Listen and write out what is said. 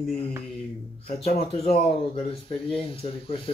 Quindi facciamo tesoro dell'esperienza di queste